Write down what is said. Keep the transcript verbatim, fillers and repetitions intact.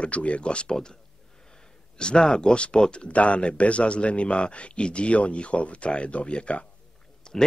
Utvrđuje Gospod. Zna Gospod dane bezazlenima i dio njihov traje dovijeka.